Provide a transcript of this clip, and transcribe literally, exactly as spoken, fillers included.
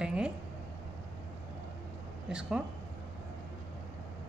इसको।